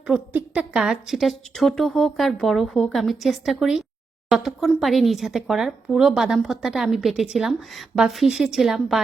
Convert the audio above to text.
প্রত্যেকটা কাজ, সেটা ছোট হোক আর বড় হোক, আমি চেষ্টা করি যতক্ষণ পারি নিজ হাতে করার। পুরো বাদাম ভর্তাটা আমি বেটেছিলাম বা ফিসেছিলাম বা।